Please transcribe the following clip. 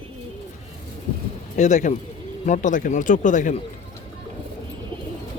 এই দেখেন নটটা দেখেন, আর চোখটা দেখেন।